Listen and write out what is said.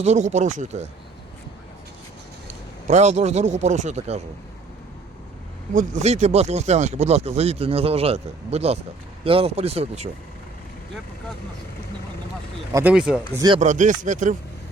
Руху порушуєте. Правила дорожнього руху порушуєте, кажу. От заїдьте, будь ласка, вон стояночка, будь ласка, заїдьте, не заважайте. Будь ласка. Я зараз поліцію викличу. Де показано, що тут нема стоянки? А дивіться, зебра 10 метрів.